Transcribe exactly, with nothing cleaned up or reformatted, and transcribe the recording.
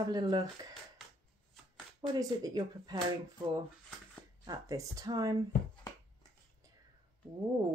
Have a little look. What is it that you're preparing for at this time? Ooh.